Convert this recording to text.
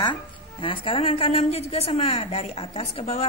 Nah, sekarang angka 6-nya juga sama, dari atas ke bawah.